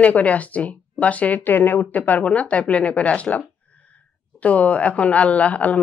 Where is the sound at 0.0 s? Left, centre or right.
Left.